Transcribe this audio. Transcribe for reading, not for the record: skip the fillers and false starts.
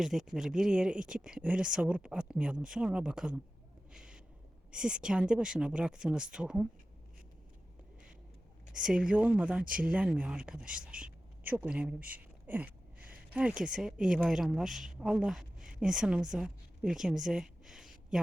Çekirdekleri bir yere ekip öyle savurup atmayalım. Sonra bakalım. Siz kendi başına bıraktığınız tohum sevgi olmadan çillenmiyor arkadaşlar. Çok önemli bir şey. Evet. Herkese iyi bayramlar. Allah insanımıza, ülkemize.